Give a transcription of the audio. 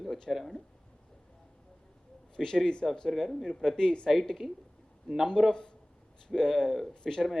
వచ్చారా madam? Fisheries officer గారు, మీరు ప్రతి సైట్కి number of fishermen.